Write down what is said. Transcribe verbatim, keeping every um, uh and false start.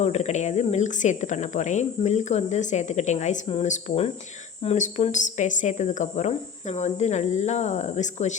Powder கிடையாது, milk சேர்த்து பண்ண போகிறேன். மில்க் வந்து சேர்த்துக்கிட்டேன் காய்ஸ், மூணு ஸ்பூன். மூணு ஸ்பூன் சேர்த்ததுக்கப்புறம் நம்ம வந்து நல்லா விஸ்க் வச்சு.